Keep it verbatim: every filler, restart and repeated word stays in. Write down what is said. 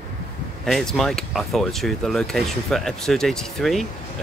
Hey, it's Mike. I thought I'd show you the location for episode eighty-three.